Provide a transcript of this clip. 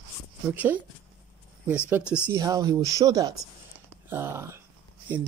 Okay, we expect to see how he will show that in.